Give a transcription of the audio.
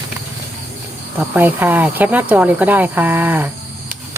ต่อไปค่ะ แคปหน้าจอเลยก็ได้ค่ะ